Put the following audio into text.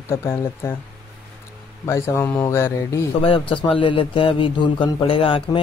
जूता पहन लेते हैं। भाई साहब हम हो गए रेडी। तो भाई अब चश्मा ले लेते हैं, अभी धूल कन पड़ेगा आंख में।